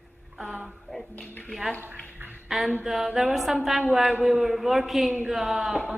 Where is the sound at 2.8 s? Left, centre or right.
Centre.